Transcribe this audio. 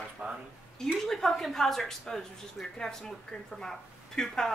Usually pumpkin pies are exposed, which is weird. Could I have some whipped cream for my poo pie?